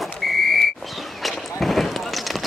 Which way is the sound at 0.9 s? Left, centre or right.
Centre.